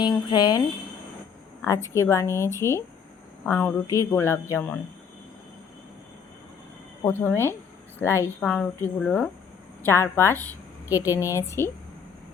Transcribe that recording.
Friend, আজকে বানিয়েছি পাউরুটির গোলাপ জামুন। প্রথমে স্লাইস পাউরুটিগুলো চারপাশ কেটে নিয়েছি।